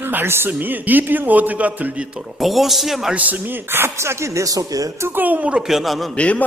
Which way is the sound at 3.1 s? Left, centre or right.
Right.